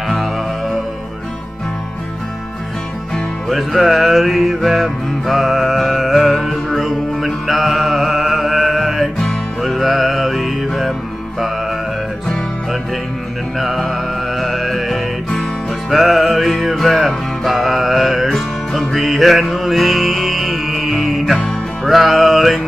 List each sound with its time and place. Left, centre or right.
3.4 s music: centre
13.6 s music: centre